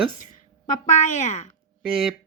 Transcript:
Papaya. Pep.